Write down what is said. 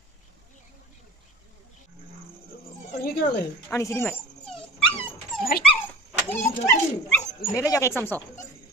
અને ક્યાં લે? આની સીડીમાં મેલે જો એક સમસો.